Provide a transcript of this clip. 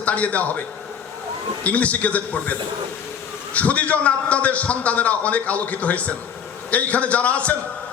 তাড়িয়ে দেওয়া হবে। ইংলিশে গেজেট পড়বেন। সুধীজন, আপনাদের সন্তানেরা অনেক আলোকিত হয়েছেন। এইখানে যারা আছেন,